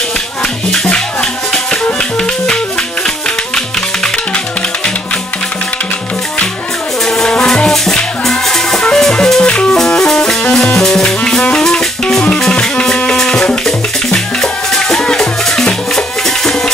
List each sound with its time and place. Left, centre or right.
2.1 s music: centre
7.2 s music: centre
9.4 s music: left